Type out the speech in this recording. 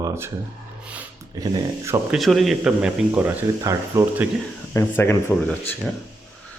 আছে এখানে, সব কিছুরই একটা ম্যাপিং করা আছে। থার্ড ফ্লোর থেকে সেকেন্ড ফ্লোরে যাচ্ছি। হ্যাঁ।